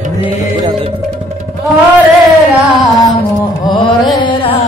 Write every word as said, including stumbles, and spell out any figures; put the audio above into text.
Hare Ram Hare Ram.